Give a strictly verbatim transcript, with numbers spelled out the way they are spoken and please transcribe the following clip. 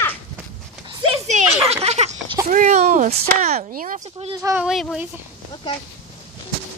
Sissy! For real, stop. You have to put this all away, please. Okay.